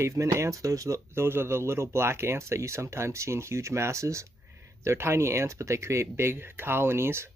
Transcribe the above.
Caveman ants, those are the little black ants that you sometimes see in huge masses. They're tiny ants, but they create big colonies.